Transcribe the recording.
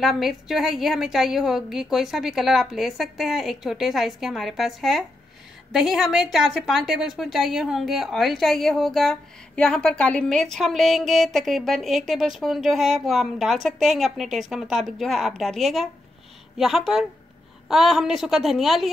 मिर्च जो है ये हमें चाहिए होगी, कोई सा भी कलर आप ले सकते हैं, एक छोटे साइज़ के हमारे पास है। दही हमें 4 से 5 टेबलस्पून चाहिए होंगे। ऑयल चाहिए होगा। यहाँ पर काली मिर्च हम लेंगे, तकरीबन 1 टेबलस्पून जो है वो हम डाल सकते हैं, अपने टेस्ट के मुताबिक जो है आप डालिएगा। यहाँ पर हमने सूखा धनिया लिया।